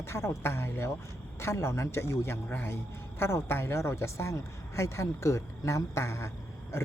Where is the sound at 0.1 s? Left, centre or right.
Left.